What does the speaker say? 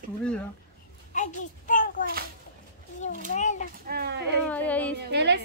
Su vida. Aquí tengo mi abuela. Ay, ahí. Él es.